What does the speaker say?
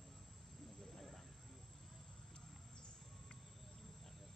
នឹងវាអាចបាន។